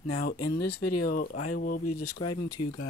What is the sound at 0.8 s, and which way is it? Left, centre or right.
Speech, left.